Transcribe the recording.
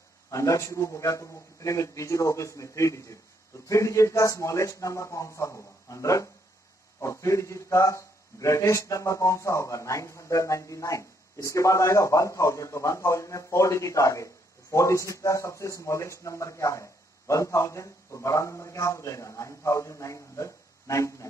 100 शुरू हो गया तो वो कितने में डिजिट हो गए उसमें? 3 डिजिट। तो 3 डिजिट का स्मॉलेस्ट नंबर कौन सा होगा? 100। और 3 डिजिट का ग्रेटेस्ट नंबर कौन सा होगा? 999। इसके बाद आएगा 1000, तो 1000 में 4 डिजिट आ गए, तो 4 डिजिट का सबसे स्मॉलेस्ट नंबर क्या है? 1000। तो बड़ा नंबर क्या हो जाएगा? 9999।